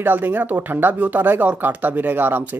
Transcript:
डाल देंगे ना तो वो ठंडा भी होता रहेगा और काटता भी रहेगा आराम से।